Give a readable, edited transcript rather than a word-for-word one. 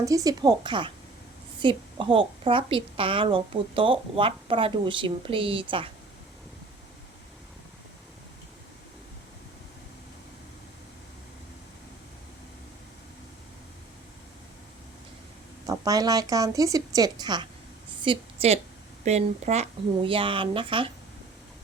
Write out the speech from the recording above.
ที่ 16 ค่ะ 16 พระปิดตาหลวงปู่โต๊ะวัดประดู่ฉิมพลีจ้ะ ต่อไปรายการที่ 17 ค่ะ 17 เป็นพระหูยานนะคะ